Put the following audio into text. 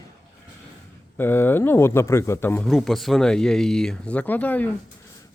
Ну, от, наприклад, там група свиней, я її закладаю.